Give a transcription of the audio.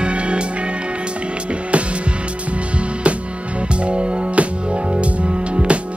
(no speech)